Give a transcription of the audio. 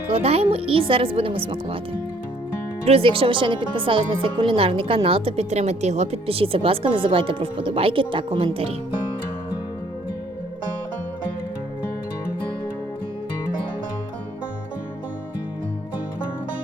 Викладаємо і зараз будемо смакувати. Друзі, якщо ви ще не підписались на цей кулінарний канал, то підтримайте його, підпишіться, будь ласка, не забувайте про вподобайки та коментарі.